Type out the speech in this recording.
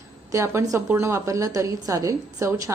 ते आपण संपूर्ण वापरलं तरी चालेल, चव छान.